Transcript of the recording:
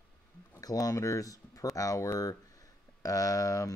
Kilometers per hour.